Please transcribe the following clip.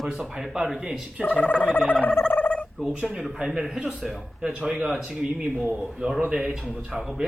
벌써 발빠르게 17 젠4에 대한 그 옵션류를 발매를 해줬어요. 그래서 저희가 지금 이미 뭐 여러 대 정도 작업을